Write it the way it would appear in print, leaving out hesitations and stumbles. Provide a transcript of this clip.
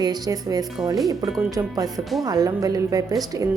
Paste చేసి వేసుకోవాలి. ఇప్పుడు కొంచెం పసుపు, అల్లం వెల్లుల్లిపాయ పేస్ట్.